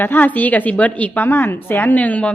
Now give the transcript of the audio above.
ก็ทาสีก็สิเบิดอีกประมาณ100,000บ่